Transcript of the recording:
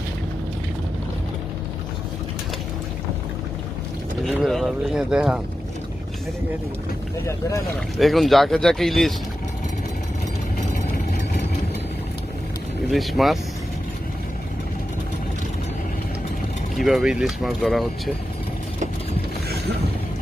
দেখান, দেখুন যাকে যাকে ইলিশ ইলিশ মাছ, কিভাবে ইলিশ মাছ ধরা হচ্ছে।